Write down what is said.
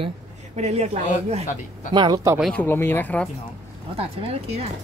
ไม่ได้เลือกเราด้วย ตัดอีก มาลูกเต่าไปฉุบเรามีนะครับ พี่น้อง เอาตัดใช่ไหมโอเคได้